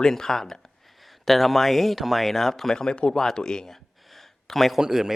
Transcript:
เล่นพลาดอะ แต่ทำไมนะครับทำไมเขาไม่พูดว่าตัวเองอะ ทำไมคนอื่นไม่